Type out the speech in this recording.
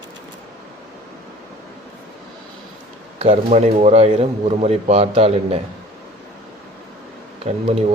கர்மனை ஓராயிரம் ஒருமுறை பார்த்தால் என்ன? கண்மணி.